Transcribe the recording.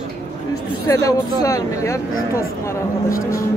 Üst üste de 30'ar milyar şu tosunlar arkadaşlar.